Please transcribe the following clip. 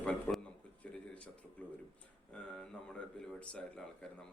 പലപ്പോഴും നമുക്ക് ചെറിയ ചെറിയ ശത്രുക്കൾ വരും. നമ്മുടെ ബിലവേഡ്സ് ആയിട്ടുള്ള ആൾക്കാർ നമ്മൾ.